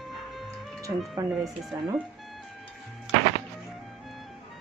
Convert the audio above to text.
చింతపండు వేసేసాను.